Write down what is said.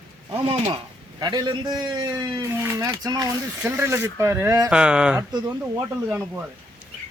ஆமாம் ஆமாம், கடையிலேருந்து மேக்ஸிமம் வந்து சில்லறையில் விற்பார். அடுத்தது வந்து ஹோட்டலுக்கு அனுப்புவார்.